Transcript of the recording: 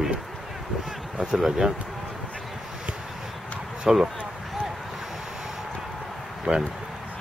Pásela ya. Solo. Bueno.